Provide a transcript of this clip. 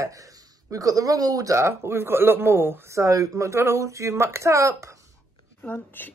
We've got the wrong order, but we've got a lot more. So, McDonald's, you mucked up. Lunch.